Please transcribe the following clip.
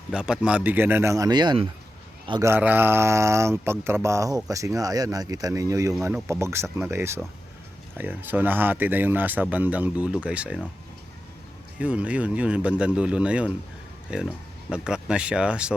Dapat mabigyan na ng ano yan, agarang pagtrabaho kasi nga ayan, nakita ninyo yung ano, pabagsak na guys, oh. Ayun. So nahati na yung nasa bandang dulo guys, ayun oh. Yun, ayun, yun, yung bandang dulo na yun. Ayun oh. Nag-crack na siya. So